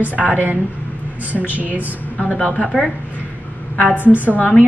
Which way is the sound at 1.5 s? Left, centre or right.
Right.